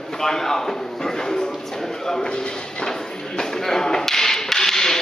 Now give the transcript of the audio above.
Fang an.